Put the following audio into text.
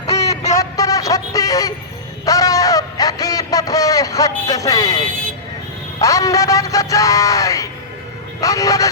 বৃহত্তম শক্তি, তারা একই পথে হাঁটতেছে। আমরা বলতে চাই, বাংলাদেশ।